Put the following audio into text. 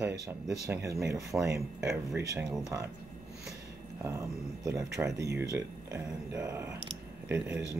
Tell you something, this thing has made a flame every single time that I've tried to use it, and it has.